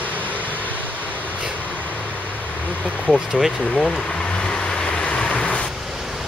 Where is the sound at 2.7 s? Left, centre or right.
Left.